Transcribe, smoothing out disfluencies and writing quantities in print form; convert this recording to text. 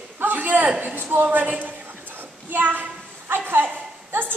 Did you get out of beauty school already? Yeah, I cut. Those